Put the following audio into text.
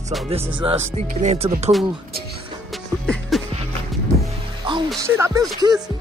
So this is us sneaking into the pool. Oh shit, I missed Kizzy.